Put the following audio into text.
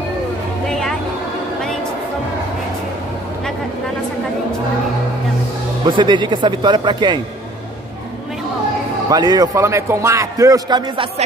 Ganhar, né? Mas a gente na nossa casa a gente vai. Você dedica essa vitória pra quem? Meu irmão. Valeu, fala com o Matheus, camisa 7.